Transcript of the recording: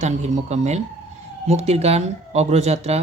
তানভীর মোকাম্মেল। মুক্তির গান, অগ্রযাত্রা।